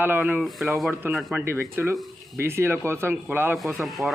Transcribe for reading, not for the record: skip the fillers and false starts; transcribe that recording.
అని పిలువబడుతున్నటువంటి వ్యక్తులు బీసీల కోసం, కులాల కోసం.